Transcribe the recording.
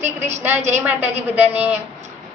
શ્રી કૃષ્ણ, જય માતાજી બધાને.